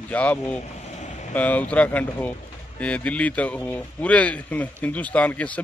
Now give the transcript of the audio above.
पंजाब हो, उत्तराखंड हो, ये दिल्ली तक हो, पूरे हिंदुस्तान के सभी।